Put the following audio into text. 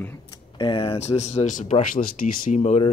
And so this is just a brushless DC motor.